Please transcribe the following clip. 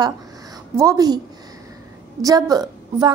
वो भी जब।